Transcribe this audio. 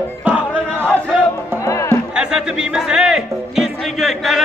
Bag'rini ochib Hazrati biyimiz ey ismi Gökberen.